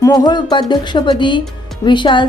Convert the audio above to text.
मोहोळ उपाध्यक्षपदी विशाल.